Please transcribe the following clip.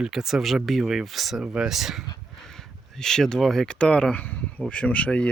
Це вже білий весь. Ще 2 гектара. В общем, ще є.